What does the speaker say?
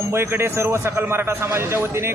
मुंबईकडे सर्व सकल मराठा समाजाच्या वतीने.